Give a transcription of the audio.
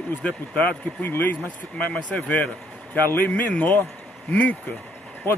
Os deputados que põem leis mais severas, que a lei menor nunca.